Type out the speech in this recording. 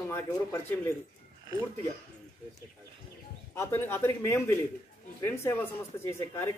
మాకెవరూ పరిచయం లేదు పూర్తిగా, అతనికి మేము తెలియదు. ఈ ఫ్రెండ్స్ సేవా సంస్థ చేసే కార్యక్రమం.